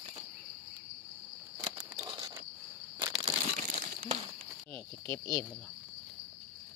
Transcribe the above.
นี่สิเก็บเองมัน